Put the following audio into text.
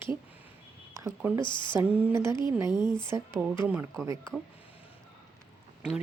ಹಾಕ್ಕೊಂಡು ಸಣ್ಣದಾಗಿ ನೈಸಾಗಿ ಪೌಡ್ರು ಮಾಡ್ಕೋಬೇಕು. ನೋಡಿ.